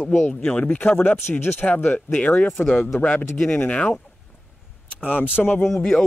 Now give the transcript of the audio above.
You know, it'll be covered up so you just have the area for the rabbit to get in and out. Some of them will be